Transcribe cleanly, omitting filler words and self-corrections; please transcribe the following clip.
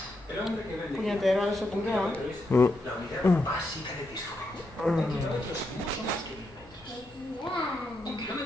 Puñetero, eso tú, ¿no? La unidad básica de disco. Un kilómetro es mucho más que mil metros. Un kilómetro.